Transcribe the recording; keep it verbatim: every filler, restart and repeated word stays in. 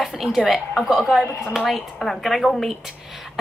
Definitely do it. I've got to go because I'm late and I'm gonna go meet.